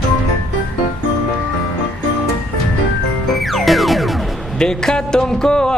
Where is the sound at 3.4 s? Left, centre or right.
Centre.